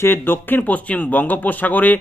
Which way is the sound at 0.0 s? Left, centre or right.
Left.